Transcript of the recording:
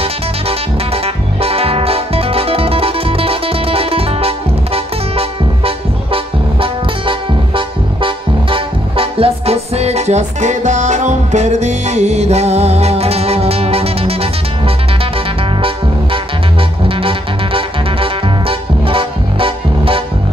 Las cosechas quedaron perdidas.